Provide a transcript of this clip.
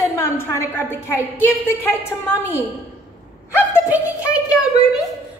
Said Mum, trying to grab the cake. Give the cake to Mummy. Have the piggy cake, yelled Ruby.